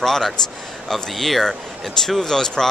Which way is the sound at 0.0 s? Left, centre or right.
Centre.